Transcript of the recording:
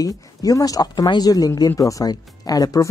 You must optimize your LinkedIn profile. Add a